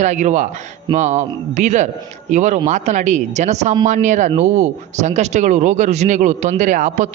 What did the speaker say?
ಆಗಿರುವ ಬೀದರ್ ಇವರು ಮಾತನಾಡಿ, ಜನಸಾಮಾನ್ಯರ ನೋವು, ಸಂಕಷ್ಟಗಳು, ರೋಗ ರುಜಿನಗಳು, ತೊಂದರೆ, ಆಪತ್ತು.